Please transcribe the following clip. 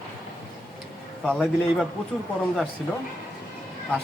তো আল্লাহ দিলে এইবার প্রচুর করমচা আসছিল।